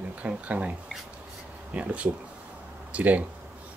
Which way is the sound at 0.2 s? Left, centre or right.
Centre.